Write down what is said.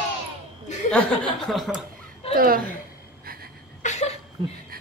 Tuh.